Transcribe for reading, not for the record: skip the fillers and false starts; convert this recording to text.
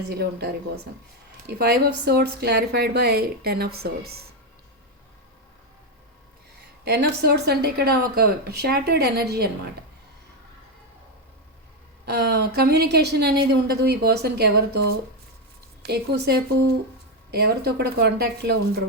ఎనర్జీలో ఉంటారు ఈ పర్సన్. ఈ Five of Swords clarified by Ten of Swords. Ten of Swords అంటే ఇక్కడ ఒక షాటర్డ్ ఎనర్జీ అనమాట. కమ్యూనికేషన్ అనేది ఉండదు ఈ పర్సన్కి ఎవరితో, ఎక్కువసేపు ఎవరితో కూడా కాంటాక్ట్లో ఉండరు.